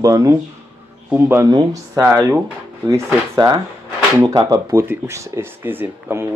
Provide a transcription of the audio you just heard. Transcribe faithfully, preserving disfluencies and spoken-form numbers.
Ban nou, pou m ban nou sa yo, resèt sa, pou nou kapab pote, ouch, eskize m.